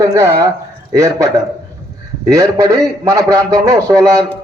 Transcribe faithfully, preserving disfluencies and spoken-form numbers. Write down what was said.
ఏర్పడ్డారు. ఏర్పడి మన ప్రాంతంలో సోలార్.